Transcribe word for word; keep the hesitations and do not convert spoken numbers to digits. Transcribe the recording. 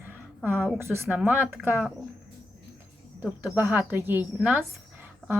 уксусна матка, тобто багато є назв.